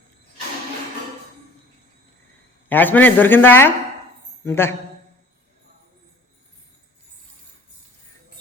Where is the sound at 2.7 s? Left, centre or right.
Centre.